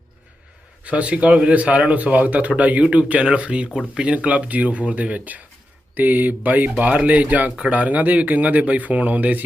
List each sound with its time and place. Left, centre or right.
0.9 s speech: centre